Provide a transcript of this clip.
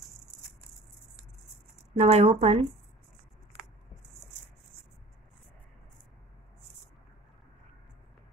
Now I open.